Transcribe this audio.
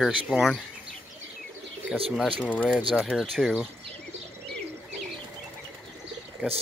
Here exploring. Got some nice little reds out here too. Got